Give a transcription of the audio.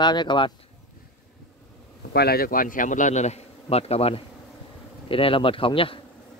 Vào nha các bạn. Quay lại cho các bạn xem một lần rồi này, mật các bạn này. Cái này là mật không nhá.